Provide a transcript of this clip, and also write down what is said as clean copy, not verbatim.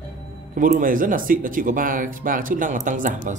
Cái module này rất là xịn, nó chỉ có ba chức năng là tăng giảm và.